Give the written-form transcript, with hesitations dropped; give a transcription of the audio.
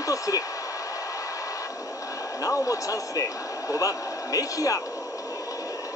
とする。なおもチャンスで5番メヒア。